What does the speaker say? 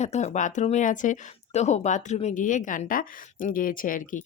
তো বাথরুমে আছে, তো বাথরুমে গিয়ে গানটা গেয়েছে আর কি।